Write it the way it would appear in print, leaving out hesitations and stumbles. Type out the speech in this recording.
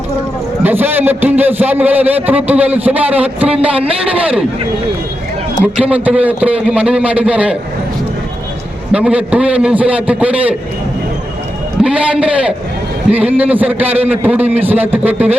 ಬಸವ ಮೃತ್ಯುಂಜಯ ಸ್ವಾಮಿಗಳ ನೇತೃತ್ವದಲ್ಲಿ ಸುಮಾರು 10ರಿಂದ 12 ಬಾರಿ ಮುಖ್ಯಮಂತ್ರಿಗಳ ಹತ್ರ ಹೋಗಿ ಮನವಿ ಮಾಡಿದ್ದಾರೆ, ನಮಗೆ 2A ಮೀಸಲಾತಿ ಕೊಡಿ, ಇಲ್ಲ ಅಂದ್ರೆ ಈ ಹಿಂದಿನ ಸರ್ಕಾರ 2D ಮೀಸಲಾತಿ ಕೊಟ್ಟಿದೆ.